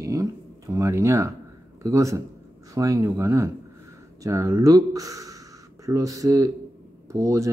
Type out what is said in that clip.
정말이냐? 그것은 수화행 요가는 자, look 플러스 보어.